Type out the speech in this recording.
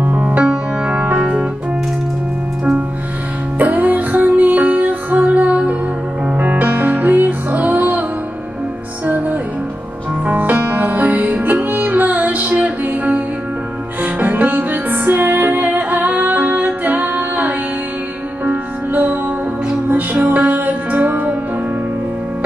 איך אני יכולה לכעוס עלייך? הרי אמא שלי, אני בצעדייך לא משוררת גדולה.